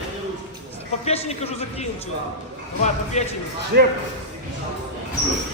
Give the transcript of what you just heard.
По печені, кажу, закінчує. Давай, по печені. Джеб.